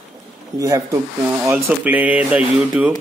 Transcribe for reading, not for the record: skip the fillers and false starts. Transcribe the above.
You have to also play the YouTube.